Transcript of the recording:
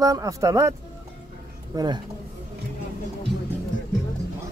Avtomat. Mana.